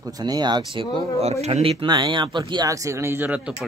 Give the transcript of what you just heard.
कुछ नहीं, आग सेको और ठंड इतना है यहाँ पर कि आग सेकने की जरूरत तो पड़।